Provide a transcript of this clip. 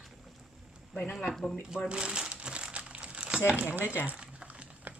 ใบนางรักบ่มีแช่แข็งเลยจ้ะ